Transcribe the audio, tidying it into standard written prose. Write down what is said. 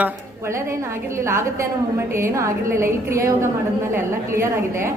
ಒಳ್ಳೇದೇನು ಆಗಿರ್ಲಿಲ್ಲ, ಆಗುತ್ತೆ ಅನ್ನೋ ಮೂಮೆಂಟ್ ಏನೂ ಆಗಿರ್ಲಿಲ್ಲ. ಈ ಕ್ರಿಯಾಯೋಗ ಮಾಡಿದ್ಮೇಲೆ ಎಲ್ಲ ಕ್ಲಿಯರ್ ಆಗಿದೆ.